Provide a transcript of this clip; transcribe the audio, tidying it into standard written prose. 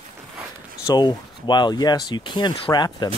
So while yes, you can trap them.